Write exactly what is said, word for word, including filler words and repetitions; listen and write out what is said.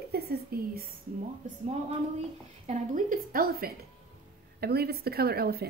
This is the small, the small Amelie, and I believe it's elephant. I believe it's the color elephant.